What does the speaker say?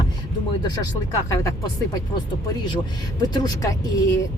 Думаю, до шашлика хай так посипать, просто поріжу. Петрушка і.